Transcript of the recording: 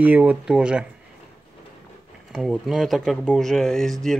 Вот тоже. Вот, но это как бы уже изделие.